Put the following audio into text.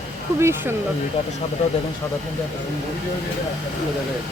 খুবই সুন্দর। এটা একটা সাদাটাও দেখেন, সাদা কিন্তু একটা সুন্দর।